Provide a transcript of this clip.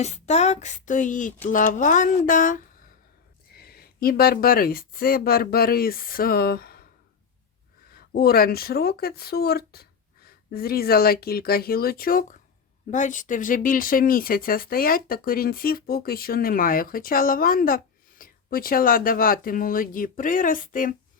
Ось так стоїть лаванда і барбарис. Це барбарис Orange Rocket сорт. Зрізала кілька гілочок. Бачите, вже більше місяця стоять, та корінців поки що немає. Хоча лаванда почала давати молоді прирости.